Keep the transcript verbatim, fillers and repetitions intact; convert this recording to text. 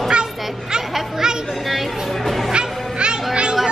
So, but hopefully keep them nice.